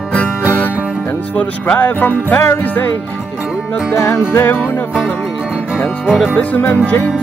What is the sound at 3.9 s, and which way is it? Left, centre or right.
Music, left.